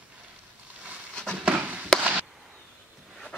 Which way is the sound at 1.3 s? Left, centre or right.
Right.